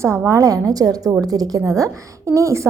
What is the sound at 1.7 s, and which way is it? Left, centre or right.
Speech, right.